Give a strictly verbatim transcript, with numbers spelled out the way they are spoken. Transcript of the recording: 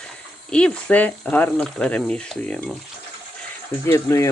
І все гарно перемішуємо. З'єднуємо.